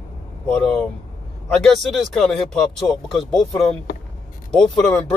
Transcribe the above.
But I guess it is kind of hip hop talk because both of them and